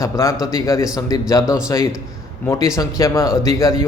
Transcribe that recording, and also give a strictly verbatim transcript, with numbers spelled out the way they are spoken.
પ્રાંત અધિકારી સંદીપ જાદવ સહિત મોટી સંખ્યામાં અધિકારીઓ.